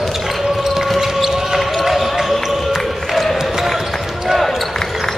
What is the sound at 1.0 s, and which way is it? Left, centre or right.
Basketball bounce, centre.